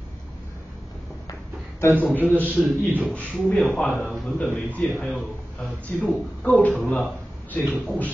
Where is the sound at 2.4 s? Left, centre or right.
Left.